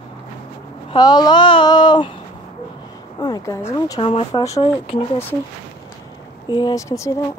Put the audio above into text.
Hello? Alright guys, let me turn on my flashlight. Can you guys see? You guys can see that?